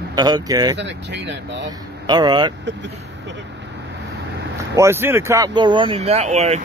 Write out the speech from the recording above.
Okay. That's not a canine, Bob. All right. Well, I seen a cop go running that way.